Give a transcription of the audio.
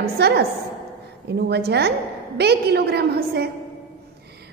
સરસ, એનું વજન 2 કિલોગ્રામ હશે.